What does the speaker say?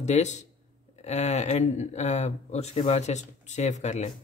This and उसके बाद से सेव कर लें।